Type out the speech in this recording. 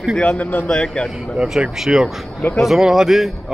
Diye annemden dayak yerdim ben. Yapacak bir şey yok. Bakalım. O zaman hadi.